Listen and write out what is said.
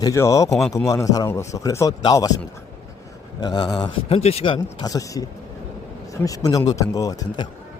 되죠. 공항 근무하는 사람으로서. 그래서 나와봤습니다. 현재 시간 5시 30분 정도 된 것 같은데요.